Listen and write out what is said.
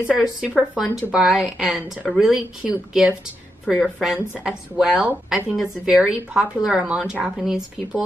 These are super fun to buy and a really cute gift for your friends as well. I think it's very popular among Japanese people.